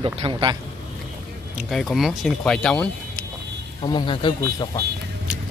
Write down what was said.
Rok thango ta. Hingke komo chini Khowai town. Omo hingka khe Gulchokor.